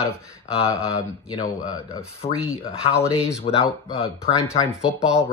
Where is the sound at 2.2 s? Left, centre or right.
Left.